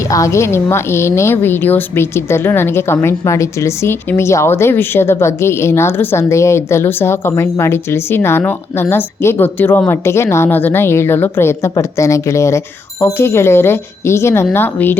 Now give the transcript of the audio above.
ಹಾಗೆ ನಿಮ್ಮ ಏನೇ ವಿಡಿಯೋಸ್ ಬೇಕಿದ್ದಲ್ಲೂ ನನಗೆ ಕಮೆಂಟ್ ಮಾಡಿ ತಿಳಿಸಿ. ನಿಮಗೆ ಯಾವುದೇ ವಿಷಯದ ಬಗ್ಗೆ ಏನಾದರೂ ಸಂದೇಹ ಇದ್ದಲ್ಲೂ ಸಹ ಕಮೆಂಟ್ ಮಾಡಿ ತಿಳಿಸಿ. ನಾನು ನನಗೆ ಗೊತ್ತಿರುವ ಮಟ್ಟಿಗೆ ನಾನು ಅದನ್ನು ಹೇಳಲು ಪ್ರಯತ್ನ ಪಡ್ತೇನೆ ಗೆಳೆಯರೇ. ಓಕೆ ಗೆಳೆಯರೇ, ಹೀಗೆ ನನ್ನ ವಿಡಿಯೋ.